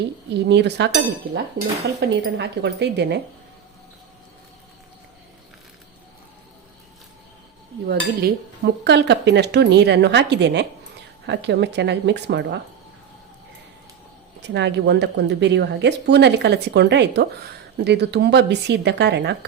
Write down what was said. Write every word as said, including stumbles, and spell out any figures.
ಈ ನೀರು ಸಾಕಾಗಲಿಕ್ಕಿಲ್ಲ, ಇನ್ನೊಂದು ಸ್ವಲ್ಪ ನೀರನ್ನು ಹಾಕಿಕೊಳ್ತಾ ಇದ್ದೇನೆ. ಇವಾಗಿಲ್ಲಿ ಮುಕ್ಕಾಲು ಕಪ್ಪಿನಷ್ಟು ನೀರನ್ನು ಹಾಕಿದ್ದೇನೆ. ಹಾಕಿ ಒಮ್ಮೆ ಚೆನ್ನಾಗಿ ಮಿಕ್ಸ್ ಮಾಡುವ. ಚೆನ್ನಾಗಿ ಒಂದಕ್ಕೊಂದು ಬೆರೆಯುವ ಹಾಗೆ ಸ್ಪೂನಲ್ಲಿ ಕಲಸಿಕೊಂಡ್ರೆ ಆಯಿತು. ಅಂದರೆ ಇದು ತುಂಬ ಬಿಸಿ ಇದ್ದ ಕಾರಣ.